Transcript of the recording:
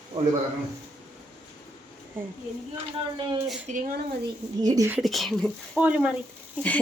എനിക്ക് കണ്ടാണേ ഇത്തിരി കാണാൻ മതി. വീഡിയോ എടുക്കാണ്. പോലും മാറി.